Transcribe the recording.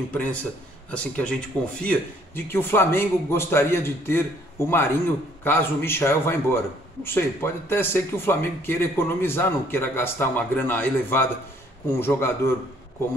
Imprensa assim que a gente confia, de que o Flamengo gostaria de ter o Marinho caso o Michael vá embora. Não sei, pode até ser que o Flamengo queira economizar, não queira gastar uma grana elevada com um jogador como